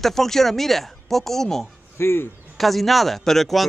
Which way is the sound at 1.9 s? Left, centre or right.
Left.